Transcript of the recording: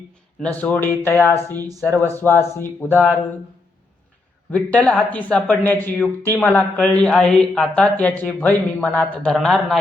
न सोडे तयासी सर्वस्वासी उदार. विठ्ठल हाती सापडण्याची युक्ती मला कळली आहे. आता त्याचे भय मी मनात धरणार नाही.